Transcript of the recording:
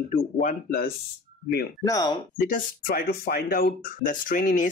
Into 1 plus mu. Now let us try to find out the strain in